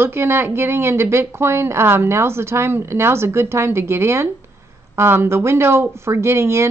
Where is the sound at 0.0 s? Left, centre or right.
Right.